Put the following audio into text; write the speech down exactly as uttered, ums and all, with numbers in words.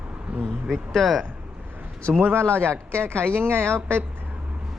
นี่เวกเตอร์ สมมุติว่าเราอยากแก้ไขยังไงเอาไป